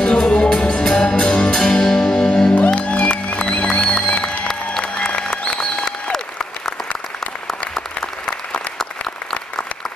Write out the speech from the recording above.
Open sky.